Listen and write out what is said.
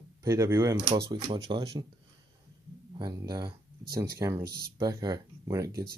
PWM, pulse width modulation, and it sends cameras back when it gets